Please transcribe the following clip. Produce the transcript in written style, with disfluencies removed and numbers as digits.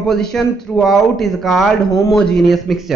Composition throughout is called homogeneous mixture.